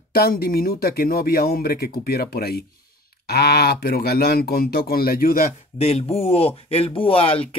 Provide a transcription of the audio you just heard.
tan diminuta que no había hombre que cupiera por ahí. Ah, pero Galán contó con la ayuda del búho, el búho al que